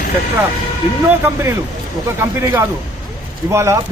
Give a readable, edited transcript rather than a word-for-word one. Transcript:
చక్ర ఎన్నో కంపెనీలు, ఒక కంపెనీ కాదు. ఇవాళ.